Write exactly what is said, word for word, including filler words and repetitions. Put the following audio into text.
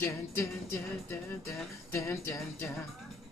Dun, dun, dun, dun, dun, dun, dun, dun.